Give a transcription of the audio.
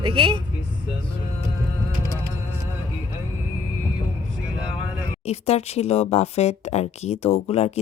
দেখি। ইফতার ছিল বাফেট আর কি, তো ওগুলো আর কি।